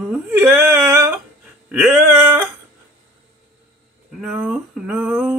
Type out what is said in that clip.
Yeah, yeah. No, no.